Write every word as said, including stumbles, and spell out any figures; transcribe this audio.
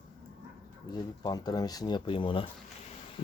Bize bir pantaramisini yapayım ona.